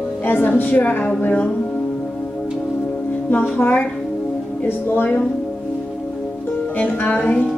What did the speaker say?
As I'm sure I will. My heart is loyal, and I